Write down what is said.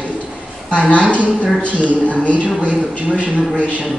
By 1913, a major wave of Jewish immigration